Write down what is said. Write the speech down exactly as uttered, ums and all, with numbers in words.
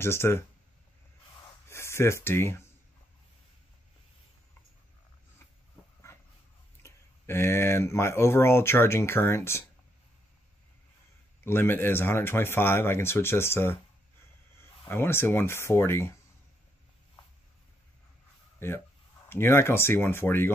Just to fifty. And my overall charging current limit is a hundred twenty-five. I can switch this to, I wanna say one forty. Yep. You're not gonna see one forty. You're